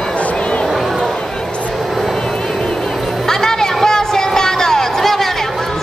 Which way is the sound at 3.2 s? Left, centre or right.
Centre.